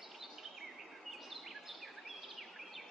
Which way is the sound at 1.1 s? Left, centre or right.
Centre.